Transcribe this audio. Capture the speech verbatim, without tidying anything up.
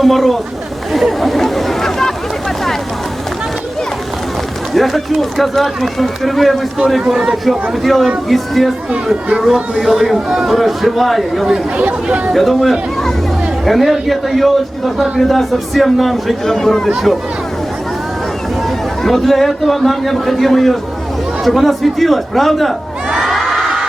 Морозно. Я хочу сказать вам, что впервые в истории города Чопа мы делаем естественную природную ялинку, которая живая ялинка. Я думаю, энергия этой елочки должна передаться всем нам, жителям города Чопа. Но для этого нам необходимо ее, чтобы она светилась, правда?